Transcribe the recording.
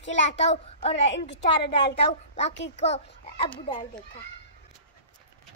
खिलाता हूँ और इनको चारा डालता हूँ, बाकी को अब्बू डाल देगा।